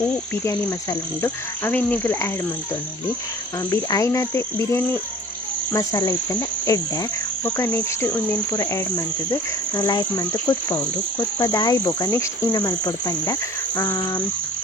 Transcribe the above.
ಬಿರಿಯಾನಿ ಮಸಾಲ ಉಂಡು, ಅವೆನ್ ನಿಕುಲು ಆ್ಯಡ್ ಮಂತೊನೊಲಿ. ಆಯಿನಾತ್ ಬಿರಿಯಾನಿ ಮಸಾಲ ಇತ್ತುಂಡ ಎಡ್ಡೆ. ಬೊಕ ನೆಕ್ಸ್ಟ್ ಉಂದೆನ್ ಪೂರ ಆ್ಯಡ್ ಮಂತುದು ಲಾಯ್ಕ್ ಮಂತ್ ಕೊದ್ಪಾವೊಡು. ಕೊದ್ಪದ್ ಆಯಿ ಬೊಕ ನೆಕ್ಸ್ಟ್ ಈನ ಮಲ್ಪೊಡು ಪಂಡ.